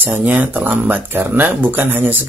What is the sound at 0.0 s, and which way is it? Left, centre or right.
Speech, right.